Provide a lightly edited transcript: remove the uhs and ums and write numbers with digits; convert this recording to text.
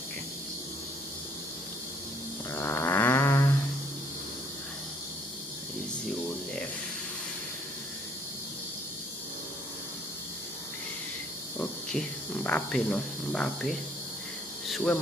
Ah, 09. Ok, m pa pè non, m pa pè. Si w wè.